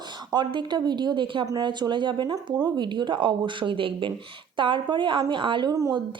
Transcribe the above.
অর্ধেকটা ভিডিও দেখে আপনারা চলে যাবেন না, পুরো ভিডিওটা অবশ্যই দেখবেন। তারপরে আমি আলুর মধ্যে